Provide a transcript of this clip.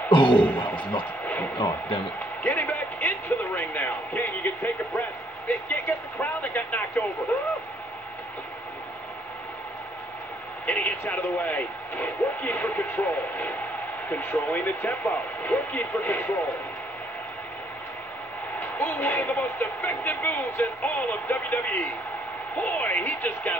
Oh, that was lucky. Oh, damn it. Getting back into the ring now. King, you can take a breath. Get the crown that got knocked over. And he gets out of the way. Working for control. Controlling the tempo. Working for control. Ooh, one of the most effective moves in all of WWE. Boy, he just got